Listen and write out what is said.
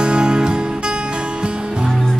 (no speech)